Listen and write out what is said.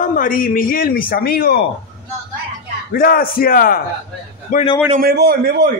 Mari, Miguel, mis amigos. No, no es acá. Gracias. Bueno, me voy, me voy.